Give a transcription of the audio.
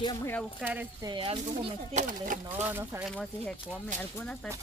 Íbamos a ir a buscar algo comestible. No, no sabemos si se come. Algunas está.